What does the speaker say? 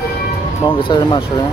Vamos que sale el mayo, ¿eh?